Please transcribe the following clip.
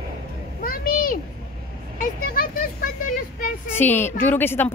Mami, este gato es cuando los perseguía. Sí, yo creo que ese tampoco.